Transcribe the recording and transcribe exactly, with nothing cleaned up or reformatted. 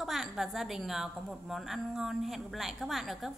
Các bạn và gia đình có một món ăn ngon. Hẹn gặp lại các bạn ở các.